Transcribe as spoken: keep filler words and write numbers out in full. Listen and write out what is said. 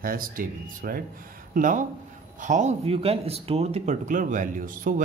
Hash tables, right? Now how you can store the particular values? So.